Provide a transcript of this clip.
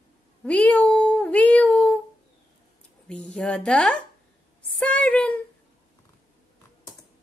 Wee-oo, wee-oo. We hear the siren.